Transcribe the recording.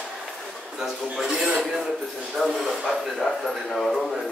Las compañeras vienen representando la parte alta de Navarona.